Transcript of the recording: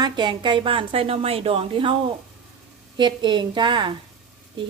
แกงไก่บ้านใส่หน่อไม้ดองที่เฮาเฮ็ดเองจ้า ที่